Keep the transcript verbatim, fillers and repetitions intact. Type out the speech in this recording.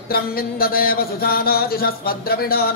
विन्दते वसुधानो दिशस्वद्रविणो।